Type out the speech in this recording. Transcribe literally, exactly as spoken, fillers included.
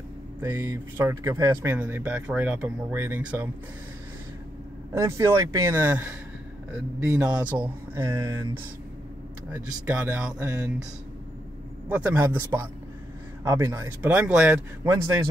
They started to go past me, and then they backed right up and were waiting. So I didn't feel like being a, a D-nozzle, and I just got out and let them have the spot. I'll be nice. But I'm glad Wednesday's